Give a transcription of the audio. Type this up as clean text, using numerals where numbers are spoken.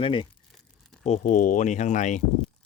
นะนี่ โอ้โห นี่ข้างใน